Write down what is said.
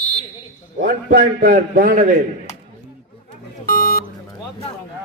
1 point for Banavel.